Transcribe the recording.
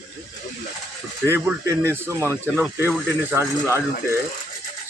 Table tennis మనం చిన్న table tennis ఆడి ఉంటే.